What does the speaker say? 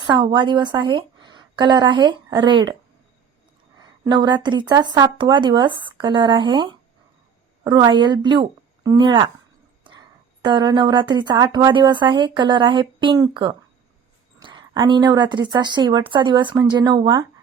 सहावा दिवस आहे, कलर आहे रेड. नवरात्रीचा सातवा दिवस, कलर आहे रॉयल ब्ल्यू, निळा. तर नवरात्रीचा आठवा दिवस आहे, कलर आहे पिंक. आणि नवरात्रीचा शेवटचा दिवस म्हणजे नववा.